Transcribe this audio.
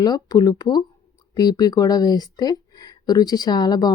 పులుపు, తీపి కూడా వేస్తే రుచి చాలా బాగుంటుంది.